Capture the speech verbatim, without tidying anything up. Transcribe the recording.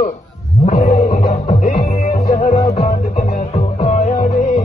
सेहरा बांध के मैं तो आया रे।